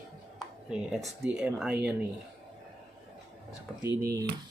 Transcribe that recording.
Nih HDMI-nya nih. Seperti ini.